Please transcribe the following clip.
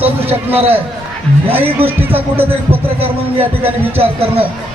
चालू शकणार आहे. याही गोष्टीचा कुठेतरी पत्रकार म्हणून या ठिकाणी विचार करणं.